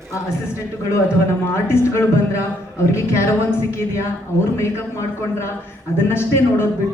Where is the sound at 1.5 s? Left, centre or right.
Left.